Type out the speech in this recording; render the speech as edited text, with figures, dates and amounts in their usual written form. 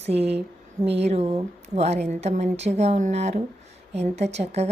మీరు వారెంత మంచిగా ఉన్నారు, ఎంత చక్కగా.